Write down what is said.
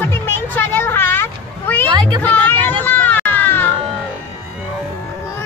Ating main channel ha. With Carla!